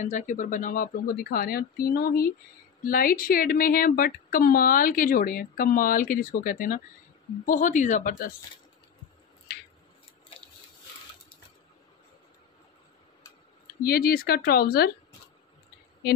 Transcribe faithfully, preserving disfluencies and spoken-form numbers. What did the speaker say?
के ऊपर बना हुआ आप लोगों को दिखा रहे हैं और तीनों ही लाइट शेड में हैं, बट कमाल के जोड़े हैं, कमाल के जिसको कहते हैं ना, बहुत ही ज़बरदस्त। ये जी इसका ट्राउज़र।